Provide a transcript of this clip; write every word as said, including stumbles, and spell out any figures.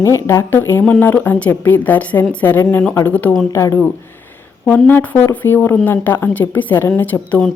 Doctor ఏమన్నారు అని చెప్పి దర్శన్ శరణ్యను అడుగుతూ ఉంటాడు. One not four fever ఉందంట అని చెప్పి శరణ్య చెప్తూ ఉంటాడు.